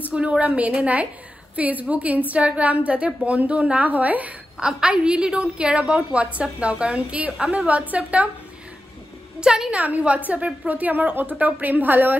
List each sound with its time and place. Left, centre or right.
0.0 s a woman's voice: right
4.6 s a woman's voice: centre
7.6 s a woman's voice: right
9.4 s a woman's voice: centre
9.8 s a woman's voice: right